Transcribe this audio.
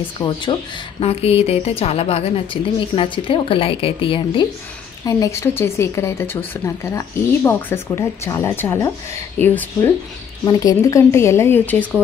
చేసుకోవచ్చు. నాకు ఇదైతే చాలా బాగా నచ్చింది. మీకు నచ్చితే ఒక లైక్ అయితే ఇవ్వండి. అండ్ నెక్స్ట్ వచ్చేసి ఇక్కడైతే చూస్తున్నారు కదా, ఈ బాక్సెస్ కూడా చాలా చాలా యూస్ఫుల్ మనకి. ఎందుకంటే ఎలా యూజ్ చేసుకోవాలి.